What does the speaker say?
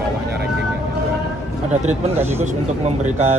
Bawahnya rankingnya itu aja. Ada treatment nggak sih, Coach, untuk memberikan